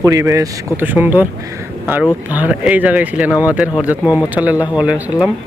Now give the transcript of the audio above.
পরিবেশ কত সুন্দর। আর উট পাহাড় এই জায়গায় ছিলেন আমাদের হযরত মুহাম্মদ সাল্লাল্লাহু আলাইহি ওয়াসাল্লাম।